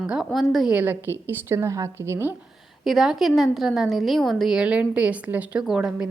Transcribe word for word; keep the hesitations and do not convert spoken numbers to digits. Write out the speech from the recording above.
ಒಂದು ಏಲಕ್ಕಿ ಇಷ್ಟನ್ನು ಹಾಕಿದ್ದೀನಿ. ಇದು ಹಾಕಿದ ನಂತರ ನಾನಿಲ್ಲಿ ಒಂದು ಏಳೆಂಟು ಎಸ್ಲಷ್ಟು ಗೋಡಂಬಿ.